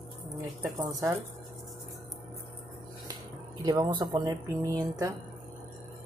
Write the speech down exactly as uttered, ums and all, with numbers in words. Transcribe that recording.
Ahí está con sal. Y le vamos a poner pimienta.